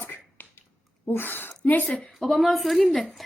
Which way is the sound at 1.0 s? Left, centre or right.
Left.